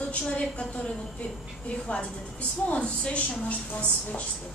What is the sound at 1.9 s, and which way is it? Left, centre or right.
A woman's voice, left.